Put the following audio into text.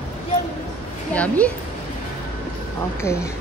Yummy? Okay.